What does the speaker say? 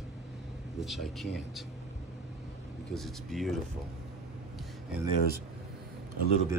which I can't because it's beautiful. And there's a little bit.